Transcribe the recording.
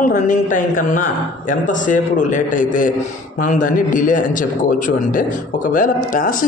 Running time కన్నా ఎంతసేపు late అయితే మనం దాన్ని డిలే అని చెప్పుకోవచ్చు. అంటే ఒకవేళ ప్యాసింజర్